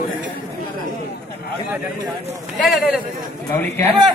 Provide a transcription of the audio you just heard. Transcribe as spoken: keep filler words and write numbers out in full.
Lovely catch.